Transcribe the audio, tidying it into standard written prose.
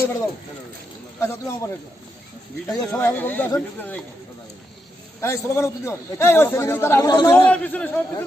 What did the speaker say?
আচ্ছা, তুমি আমার পাশে এসো। এই যে সবাই আমি বলতে আসেন। এই স্লোগান উত্তর দিও। এই ওই সেলিব্রিটি তারা।